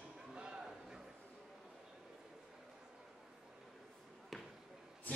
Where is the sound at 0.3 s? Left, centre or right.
Centre.